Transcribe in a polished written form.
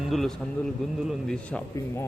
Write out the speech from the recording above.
సందులు సందులు గుందులు ఉంది షాపింగ్ మాల్.